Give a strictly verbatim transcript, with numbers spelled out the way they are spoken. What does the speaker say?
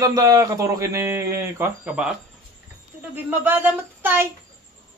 Alam da katuro kini ko kabaak. Ito bimabada mo tay.